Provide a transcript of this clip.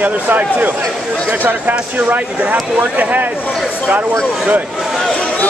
The other side too. You're gonna try to pass to your right. You're gonna have to work the head. Gotta work good.